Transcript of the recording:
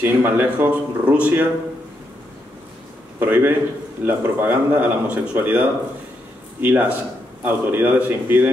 Sin ir más lejos, Rusia prohíbe la propaganda a la homosexualidad y las autoridades impiden.